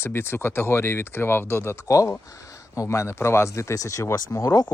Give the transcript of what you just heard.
Собі цю категорію відкривав додатково. Ну, в мене права з 2008 року.